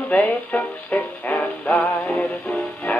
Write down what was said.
They took sick and died.